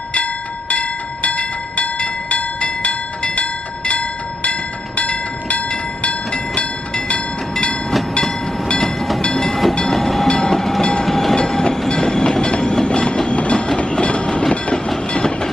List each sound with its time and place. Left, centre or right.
0.1 s train: left
6.3 s train: left
8.8 s train: centre
10.2 s train: centre
10.8 s train: left
11.1 s train: centre
11.3 s train: left
13.3 s music: left
14.2 s train: left